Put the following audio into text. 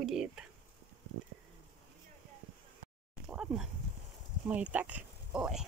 Будет. Ладно, мы и так. Ой.